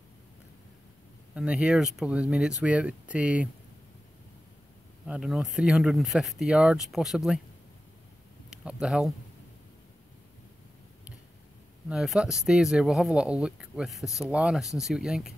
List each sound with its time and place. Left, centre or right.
1.3 s speech: centre
5.0 s speech: centre
8.5 s speech: centre
11.9 s speech: centre